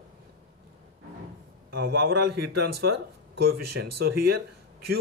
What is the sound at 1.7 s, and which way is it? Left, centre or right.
A man's voice, right.